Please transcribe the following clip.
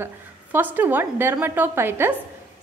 First one, Dermatophytes.